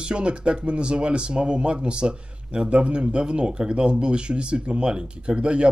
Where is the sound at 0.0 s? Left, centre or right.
Right.